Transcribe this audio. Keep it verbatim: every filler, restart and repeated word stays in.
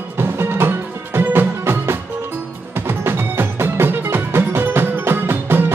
(no speech)